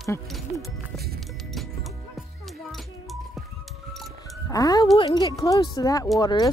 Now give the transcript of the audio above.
I wouldn't get close to that water.